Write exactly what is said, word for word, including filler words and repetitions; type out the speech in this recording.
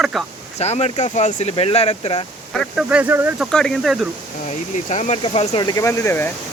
ಚಾಮಡ್ಕ falls ಇಲ್ಲಿ ಬೆಳ್ಳಾರ ಹತ್ರ. Correct place ಹೇಳಿದ್ರೆ ಚೊಕ್ಕಾಡಿಗಿಂತ ಎದುರು. ಆ, ಇಲ್ಲಿ ಚಾಮಡ್ಕ ಫಾಲ್ಸ್ ನೋಡ್ಲಿಕ್ಕೆ ಬಂದಿದ್ದೇವೆ.